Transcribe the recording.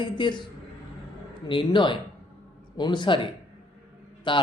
নির্ণয় অনুসারে তার।